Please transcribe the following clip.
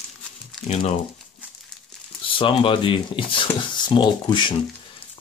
You know, somebody, it's a small cushion.